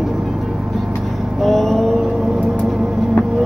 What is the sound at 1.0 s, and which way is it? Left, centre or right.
Vehicle, centre.